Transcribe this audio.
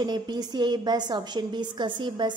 A PCI bus, option B SCSI bus.